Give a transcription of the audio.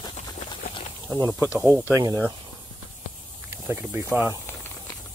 I'm going to put the whole thing in there. I think it'll be fine.